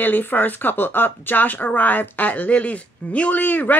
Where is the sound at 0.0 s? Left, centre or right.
Left.